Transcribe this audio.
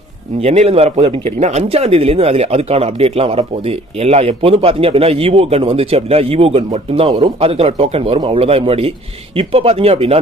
என்னையிலேருந்து வரப்போகுது அப்படின்னு கேட்டீங்கன்னா 5ஆம் தேதியிலேருந்து அதுக்கான அப்டேட்லாம் வரப்போகுது. எல்லா எப்போதும் பார்த்தீங்க அப்படின்னா ஈவோ கன் வந்துச்சு அப்படின்னா ஈவோ கன் மட்டும்தான் வரும், அதுக்கான டோக்கன் வரும், அவ்வளோதான் முன்னாடி. இப்போ பார்த்தீங்க அப்படின்னா.